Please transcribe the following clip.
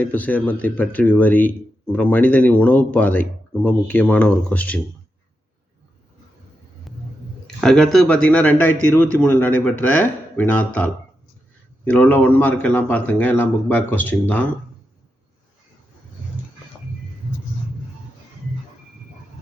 சேர்மத்தை பற்றி விவரி. அப்புறம் மனிதனின் உணவு பாதை ரொம்ப முக்கியமான ஒரு கொஸ்டின். அதுக்கடுத்தது பார்த்திங்கன்னா 2023 நடைபெற்ற வினாத்தாள். இதில் உள்ள 1 மார்க் எல்லாம் பார்த்துங்க, எல்லாம் book back question தான்.